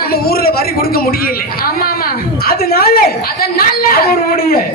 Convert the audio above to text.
நம்ம ஊர்ல வரி கொடுக்க முடியல. ஆமா ஆமா. அதனால அவருடைய.